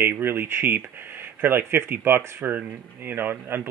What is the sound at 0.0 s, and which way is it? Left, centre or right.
Speech, right.